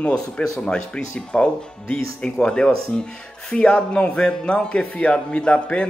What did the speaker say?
Nosso personagem principal diz em cordel assim: fiado não vendo não, que fiado me dá pena.